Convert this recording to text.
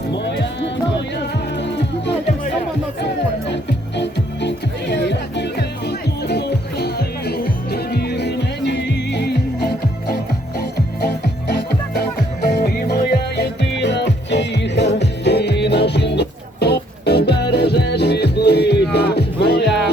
Моя, моя, Сама над собою. Я тебе одну кохаю, повір мені. Ти моя єдина втіха, ти нашу долю бережеш від лиха. Моя.